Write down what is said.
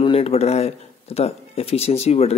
Net बढ़ रहा है तथा एफिशिएंसी भी बढ़ रही।